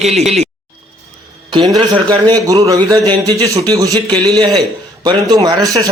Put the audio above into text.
केली. केंद्र सरकारने गुरु रविदास जयंतीची सुट्टी घोषित केलेली आहे, परंतु महाराष्ट्र.